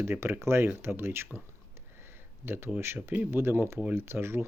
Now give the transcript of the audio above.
Сюди приклею табличку для того, щоб і будемо по вольтажу.